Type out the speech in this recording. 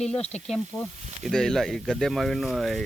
ಇಲ್ಲೂ ಅಷ್ಟೇ ಕೆಂಪು. ಇದು ಇಲ್ಲ, ಈ ಗದ್ದೆ ಮಾವಿನ.